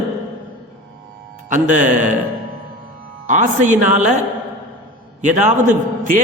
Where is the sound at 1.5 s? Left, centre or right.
Right.